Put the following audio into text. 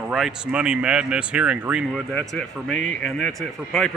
Wright's Money Madness here in Greenwood. That's it for me, and that's it for Piper.